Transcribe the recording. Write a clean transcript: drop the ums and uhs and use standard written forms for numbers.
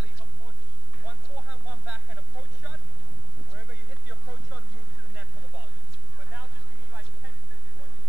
One forehand, one backhand approach shot. Wherever you hit the approach shot, move to the net for the volley. But now just give me like 10, 20.